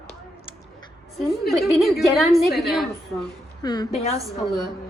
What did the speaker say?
Senin benim gelen ne biliyor musun? Beyaz halı.